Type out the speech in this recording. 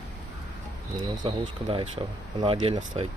Ну, заглушка, да, якщо вона отдельно стоїть.